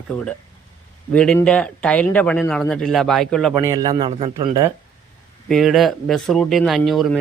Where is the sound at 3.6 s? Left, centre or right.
Centre.